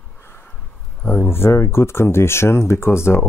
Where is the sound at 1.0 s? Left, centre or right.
Left.